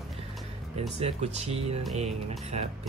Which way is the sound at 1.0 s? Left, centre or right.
Right.